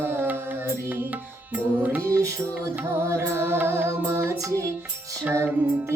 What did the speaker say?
বরিশধরা মাঝে শান্তি।